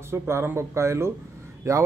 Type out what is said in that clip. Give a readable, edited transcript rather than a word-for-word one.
ప్రారంభ కాయలు.